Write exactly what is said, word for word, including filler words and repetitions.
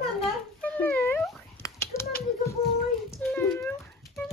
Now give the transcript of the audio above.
Hello. Come on, little boy. Hello.